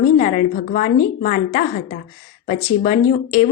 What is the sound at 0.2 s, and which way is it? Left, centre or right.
A woman's voice, left.